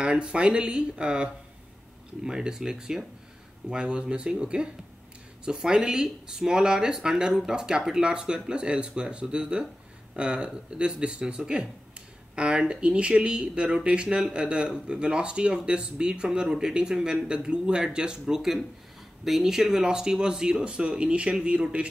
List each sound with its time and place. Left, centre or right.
0.0 s speech: centre
3.6 s speech: centre